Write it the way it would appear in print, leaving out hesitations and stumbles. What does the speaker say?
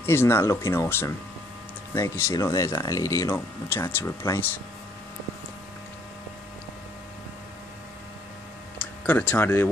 Isn't that looking awesome? There you can see, look, there's that LED look, which I had to replace. Got to tidy the